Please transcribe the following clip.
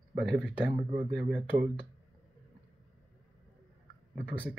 But every time we go there, we are told the prosecution.